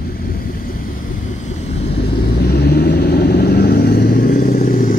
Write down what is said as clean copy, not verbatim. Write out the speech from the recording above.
(no speech)